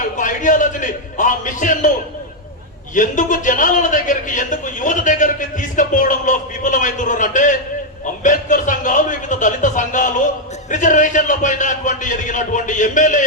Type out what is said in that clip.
ఐడియాలజీని, ఆ మిషన్ ను ఎందుకు జనాల దగ్గరికి, ఎందుకు యువత దగ్గరికి తీసుకుపోవడంలో విఫలమవుతున్నారు అంటే, అంబేద్కర్ సంఘాలు, వివిధ దళిత సంఘాలు రిజర్వేషన్ల పైన అటువంటి ఎదిగినటువంటి ఎమ్మెల్యే.